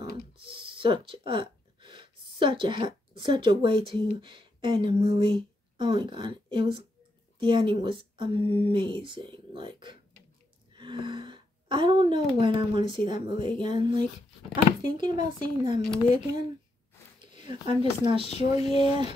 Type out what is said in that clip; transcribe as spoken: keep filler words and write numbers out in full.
Such a, such a, such a way to end a movie. Oh my god, it was, the ending was amazing. Like, I don't know when I want to see that movie again. Like, I'm thinking about seeing that movie again. I'm just not sure yet.